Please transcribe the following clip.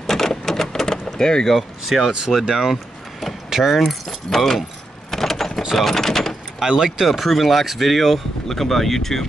There you go. See how it slid down? Turn, boom. So I like the Proven Locks video. Look up on YouTube.